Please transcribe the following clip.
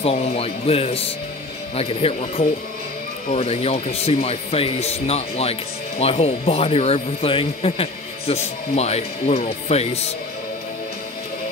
Phone like this. I can hit record and y'all can see my face, not like my whole body or everything, just my literal face.